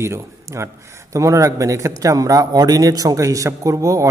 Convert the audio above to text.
0 8। তো মনে রাখবেন এক্ষেত্রে আমরা অর্ডিনেট সংখ্যা হিসাব করব।